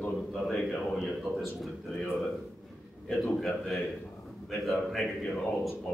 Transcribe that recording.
Toimittaa reikäohjeet tatesuunnittelijoille etukäteen vetää reikäkierron.